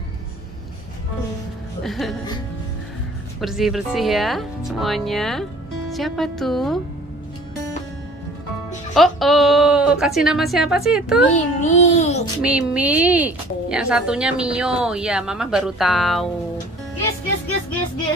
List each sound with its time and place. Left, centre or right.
1.8 s speech: centre
3.3 s a woman's voice: centre
8.9 s a woman's voice: centre
11.3 s child singing: left
12.4 s a woman's voice: centre